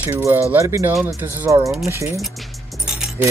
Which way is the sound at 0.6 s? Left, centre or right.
Right.